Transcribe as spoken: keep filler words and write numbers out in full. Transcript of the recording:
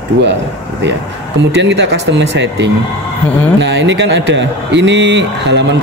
Dua gitu ya. Kemudian kita customize setting. Nah, ini kan ada, ini halaman.